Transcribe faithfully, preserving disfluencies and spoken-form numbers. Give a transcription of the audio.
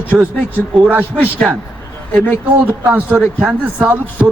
Çözmek için uğraşmışken emekli olduktan sonra kendi sağlık sorunu